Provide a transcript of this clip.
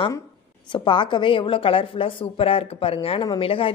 So பார்க்கவே எவ்வளோ கலர்ஃபுல்லாக சூப்பராக இருக்குது பாருங்கள். நம்ம மிளகாய்.